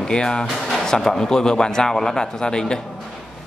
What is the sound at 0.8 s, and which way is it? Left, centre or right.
Speech, centre.